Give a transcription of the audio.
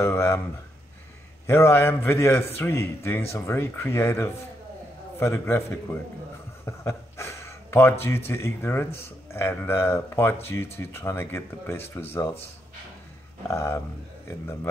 So here I am, video 3, doing some very creative photographic work. Part due to ignorance and part due to trying to get the best results in the